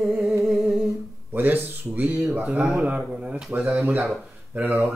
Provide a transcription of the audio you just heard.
Puedes subir, bajar. Muy largo, ¿no? Puedes hacer muy largo. Pero